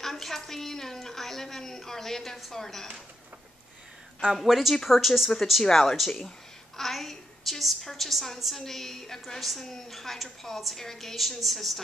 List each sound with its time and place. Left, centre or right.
0.0 s a woman's voice: centre
4.5 s a woman's voice: centre